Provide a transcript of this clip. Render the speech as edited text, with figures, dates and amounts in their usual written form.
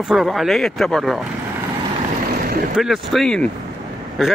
يفرض علي التبرع. فلسطين.